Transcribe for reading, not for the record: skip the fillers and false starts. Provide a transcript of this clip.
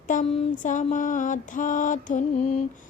తం సమాధాతున్.